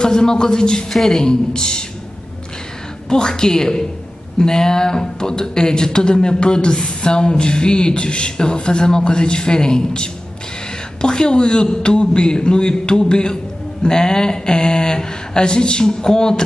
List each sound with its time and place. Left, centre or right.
0.0 s speech: left
0.9 s a woman's voice: centre
1.2 s speech: left
3.1 s speech: left